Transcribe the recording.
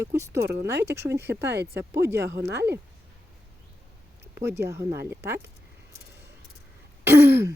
Якусь сторону, навіть якщо він хитається по діагоналі, так?